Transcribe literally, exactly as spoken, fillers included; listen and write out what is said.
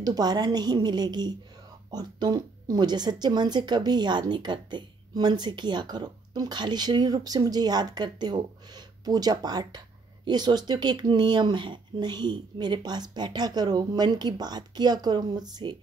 दोबारा नहीं मिलेगी। और तुम मुझे सच्चे मन से कभी याद नहीं करते, मन से किया करो। तुम खाली शरीर रूप से मुझे याद करते हो, पूजा पाठ ये सोचते हो कि एक नियम है, नहीं, मेरे पास बैठा करो, मन की बात किया करो मुझसे।